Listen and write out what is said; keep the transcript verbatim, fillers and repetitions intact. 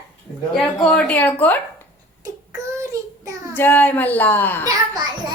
येळकोट येळकोट जय मल्हार.